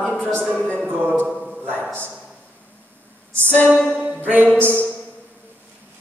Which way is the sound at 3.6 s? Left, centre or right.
Right.